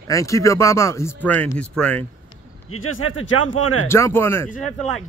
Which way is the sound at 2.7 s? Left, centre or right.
Left.